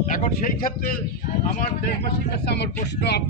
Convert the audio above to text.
এখন সেই ক্ষেত্রে আমার দেশবাসীর কাছে আমার প্রশ্ন।